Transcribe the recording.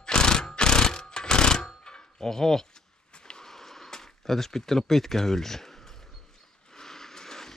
Oho. Taitais pitää olla pitkä hylsy.